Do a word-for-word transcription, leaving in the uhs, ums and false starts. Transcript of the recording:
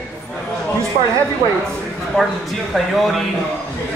You sparred heavyweights. Sparred T Coyote.